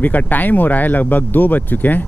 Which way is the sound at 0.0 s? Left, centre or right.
Left.